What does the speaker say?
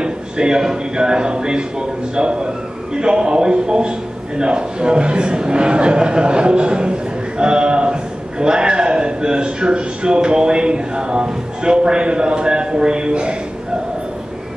Stay up with you guys on Facebook and stuff, but you don't always post enough. So, posting. Glad that this church is still going. Still praying about that for you.